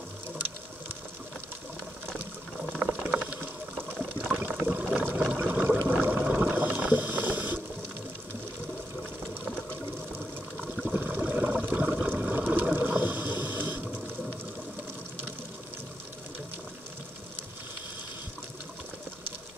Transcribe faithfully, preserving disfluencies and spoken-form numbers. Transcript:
(no speech)